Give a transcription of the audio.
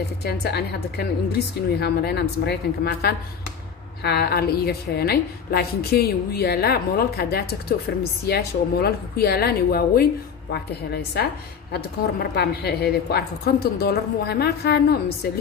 Ka keenta. Ani hadda kan Ingiriiska inuu yahaa maleyna mise Maraykanka maaqaan, aa la iiga keenay, laakiin Kenya wuu yaalaa. Mallalka haddaa tagto, farmasiyaasha oo mallalka ku yaalaan ee waaweyn waa ka helaysaa. Hadda ka hor marbaa maxay ahayd ku arka $50 muu ahay, ma aqaano mise.